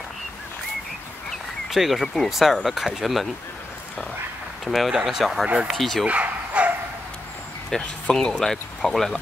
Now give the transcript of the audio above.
这个是布鲁塞尔的凯旋门啊，这边有两个小孩在这踢球。哎，疯狗来跑过来了。